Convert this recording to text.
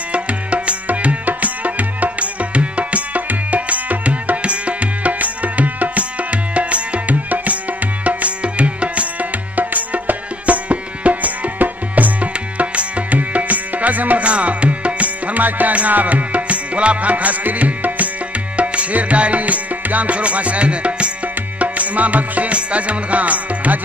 قاضي احمد کان فرمائش ڪيان جناب گلاب خان خاصخيلي، شير ڏاهري ڄامشورو کان سيد امام بخش، قاضي احمد کان حاجي.